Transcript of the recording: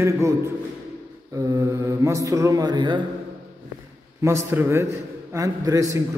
Very good. Master room area, master bed and dressing room.